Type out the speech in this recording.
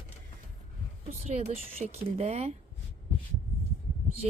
Bu sıraya da şu şekilde.